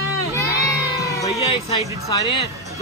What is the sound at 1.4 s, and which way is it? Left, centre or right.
Speech, centre.